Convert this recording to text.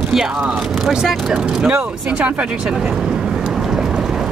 Yeah. Or Sackville? No, St. John Fredericton. Okay.